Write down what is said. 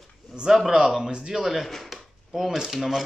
Забрало мы сделали полностью.